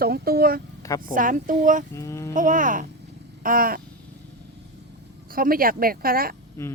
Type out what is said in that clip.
2 ตัว ครับผม 3 ตัว เพราะว่า เขาไม่อยากแบกภาระ